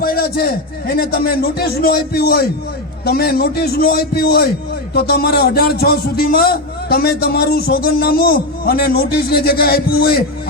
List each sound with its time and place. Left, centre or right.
0.0 s a man's voice: left